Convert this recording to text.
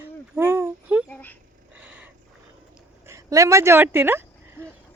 लय मजा वाटते ना?